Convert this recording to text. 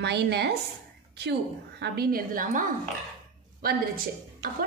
Minus Q அப்படின்னு எழுதலாமா? வந்துருச்சு. அப்போ.